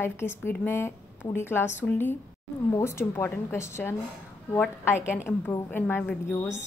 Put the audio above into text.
की स्पीड में पूरी class soon Lee. Most important question, what I can improve in my videos.